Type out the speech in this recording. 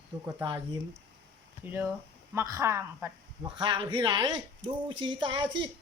ตุ๊กตายิ้ม ทีเดียว มาข้างปัด มาข้างที่ไหน ดูสีตาสิ